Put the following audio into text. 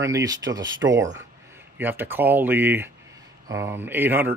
These to the store. You have to call the 800